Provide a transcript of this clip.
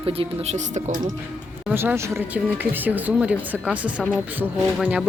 Подібно, щось такому. Вважаю, що рятівники всіх зумерів — це каси самообслуговування. Аби